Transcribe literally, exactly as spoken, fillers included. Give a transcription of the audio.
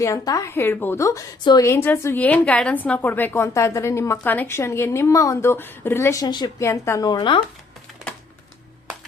ಅಂತ ಹೇಳ್ಬೋದು. So angels ಏನ್ ಗೈಡೆನ್ಸ್ ನ ಕೊಡ್ಬೇಕು ಅಂತ ಇದ್ದಾರೆ ನಿಮ್ಮ ಕನೆಕ್ಷನ್ಗೆ, ನಿಮ್ಮ ಒಂದು ರಿಲೇಶನ್ಶಿಪ್ಗೆ ಅಂತ ನೋಡೋಣ.